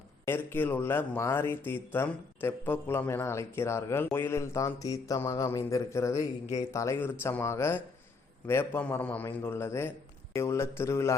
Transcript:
மேற்கில் உள்ள மாரி தீர்த்தம் தெப்பக்குளம் என அழைக்கிறார்கள். கோயிலில் தான் தீர்த்தமாக அமைந்திருக்கிறது. இங்கே தலைவிருட்சமாக வேப்ப மரம் அமைந்துள்ளது. இங்கே உள்ள திருவிழா.